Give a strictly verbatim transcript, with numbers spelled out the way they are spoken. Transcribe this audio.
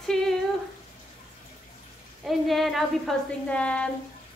Two. And then I'll be posting them.